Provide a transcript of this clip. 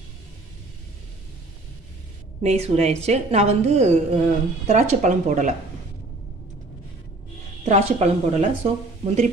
நெய் சூடாயிடுச்சு. நான் வந்து திராட்சை பழம் போடலை. ஸோ முந்திரி.